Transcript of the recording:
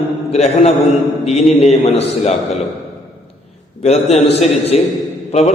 ഗ്രഹണവും ദീനിനെ മനസ്സിലാക്കലും. വേദത്തിനനുസരിച്ച്.